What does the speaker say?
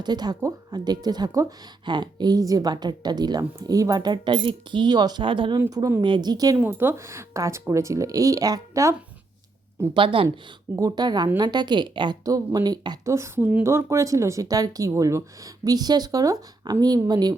সাথে থাকো আর দেখতে থাকো। হ্যাঁ, এই যে বাটারটা দিলাম, এই বাটারটা যে কী অসাধারণ, পুরো ম্যাজিকের মতো কাজ করেছিল। এই একটা উপাদান গোটা রান্নাটাকে এত মানে এত সুন্দর করেছিল, সেটা আর কী বলবো। বিশ্বাস করো, আমি মানে।